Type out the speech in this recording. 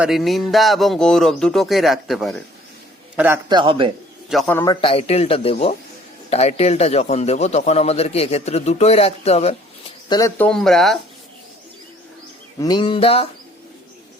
পারি, নিন্দা এবং গৌরব দুটোকেই রাখতে পারে, রাখতে হবে। যখন আমরা টাইটেলটা দেব, টাইটেলটা যখন দেব, তখন আমাদেরকে এক্ষেত্রে দুটোই রাখতে হবে। তাহলে তোমরা নিন্দা।